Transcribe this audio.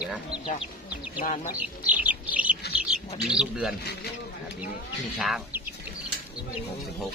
นะ จ้ะนานไหม มีทุกเดือนนะปีนี้ขึ้นช้าง66